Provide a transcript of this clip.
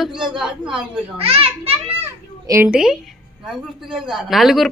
ఏంటి నలుగురు?